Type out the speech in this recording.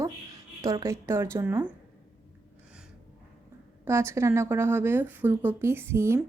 তরকারি দেওয়ার জন্য। তো আজকে রান্না করা হবে ফুলকপি, সিম।